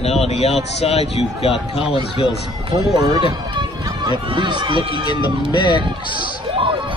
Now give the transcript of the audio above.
Now on the outside, you've got Collinsville's Ford, at least looking in the mix.